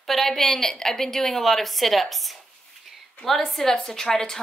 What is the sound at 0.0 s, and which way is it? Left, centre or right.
Speech, centre.